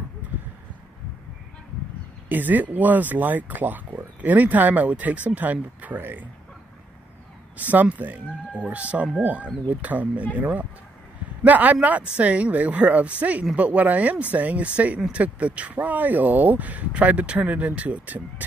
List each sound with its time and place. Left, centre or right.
2.2 s speech: right
7.5 s speech: right